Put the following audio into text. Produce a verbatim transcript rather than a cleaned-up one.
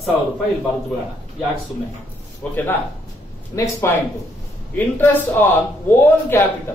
ಸಾವಿರ ರೂಪಾಯಿ ಇಲ್ಲಿ ಬರೆದು ಬಿಡೋಣ, ಯಾಕೆ ಸುಮ್ಮನೆ, ಓಕೆನಾ? Next point, interest on own capital.